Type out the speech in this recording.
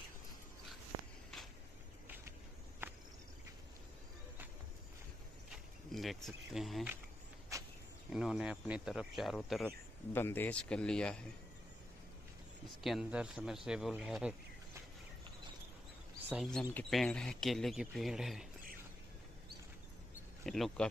देख सकते हैं इन्होंने अपनी तरफ चारों तरफ बंदेज कर लिया है। इसके अंदर समरसेबल है, साइजन के पेड़ है, केले के पेड़ है। ये लोग।